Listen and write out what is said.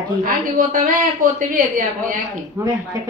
आंखी गोता में कोते भी है अपनी आंखी। हो गया।